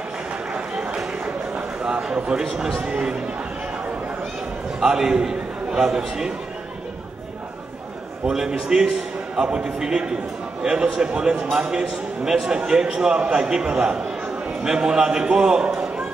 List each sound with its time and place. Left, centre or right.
1.8 s a sound: right
2.1 s speech: right
4.7 s a man's voice: centre
8.3 s a man's voice: centre